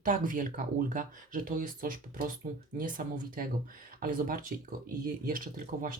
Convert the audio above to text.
Tak wielka ulga, że to jest coś po prostu niesamowitego. Ale zobaczcie, i jeszcze tylko właśnie.